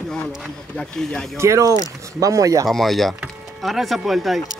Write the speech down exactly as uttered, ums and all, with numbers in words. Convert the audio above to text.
No, no, no, ya aquí ya yo. Quiero, vamos allá. Vamos allá. Agarra esa puerta ahí.